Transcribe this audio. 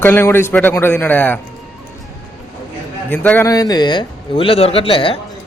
ముక్కల్ని కూడా ఇసిపెట్టకుండా తిన్నాడా? ఇంతగానో ఏంది, ఊళ్ళో దొరకట్లే.